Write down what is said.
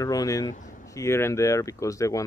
Running here and there because they want.